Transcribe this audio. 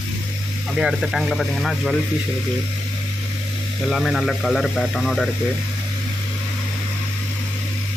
அப்படியே அடுத்த டேங்கில் பார்த்தீங்கன்னா ஜுவல் ஃபிஷ் இருக்குது. எல்லாமே நல்ல கலர் பேட்டர்னோட இருக்குது.